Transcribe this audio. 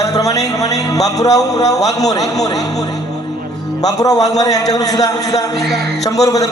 त्याचप्रमाणे बापूराव वाघमोरे, बापूराव वाघमारे यांच्याकडून सुद्धा 100 रुपये.